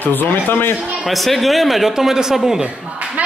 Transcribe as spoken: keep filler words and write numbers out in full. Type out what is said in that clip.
Os homens também. Mas você ganha, médio. Olha o tamanho dessa bunda.